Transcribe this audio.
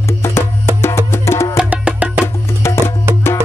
(no speech)